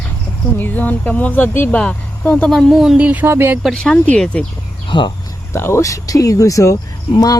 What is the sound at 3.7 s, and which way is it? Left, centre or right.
Speech, centre.